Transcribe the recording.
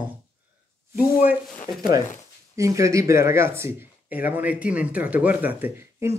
2 e 3. Incredibile ragazzi, e la monetina è entrata, guardate, è